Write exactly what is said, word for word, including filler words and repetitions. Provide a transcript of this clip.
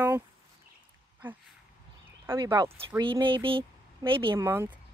Probably about three, maybe, maybe a month.